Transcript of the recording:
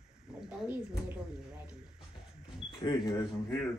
My belly is literally ready. Okay, guys, I'm here.